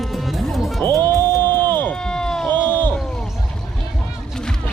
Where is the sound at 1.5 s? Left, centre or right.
Left.